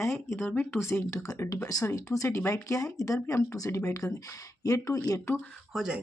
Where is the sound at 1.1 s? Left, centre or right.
Left.